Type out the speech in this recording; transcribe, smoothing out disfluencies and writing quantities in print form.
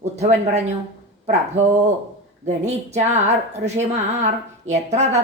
ഉദ്ധവൻ പറഞ്ഞു, പ്രഭോ, ഗണിച്ചാർ ഋഷിമാർ എത്ര.